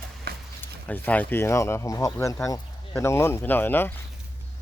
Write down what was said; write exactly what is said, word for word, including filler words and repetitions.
ไปถ่ายพี่น้องเนาะผมหอบเพื่อนทั้งเพื่อนน้องนุ่นพี่น้องเนาะ.